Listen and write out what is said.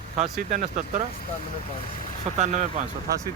88377 97500۔ 97500 88۔